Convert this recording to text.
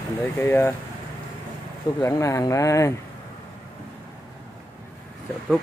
Đây cây túc dáng nàng đây. Chậu túc.